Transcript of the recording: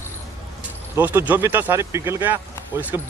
दोस्तों जो भी था सारे पिघल गया और इसके।